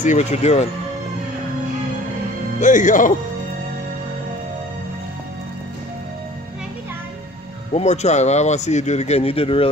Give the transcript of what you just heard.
See what you're doing. There you go. Can I be done? One more try. I want to see you do it again. You did a really